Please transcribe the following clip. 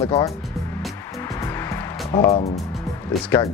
The car. It's got